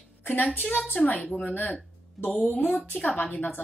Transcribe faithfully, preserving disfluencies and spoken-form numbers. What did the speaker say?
그냥 티셔츠만 입으면은 너무 티가 많이 나잖아요.